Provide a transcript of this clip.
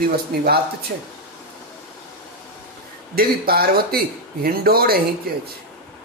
દિવસની વાત છે, દેવી પાર્વતી હિંડોળે હીચે છે.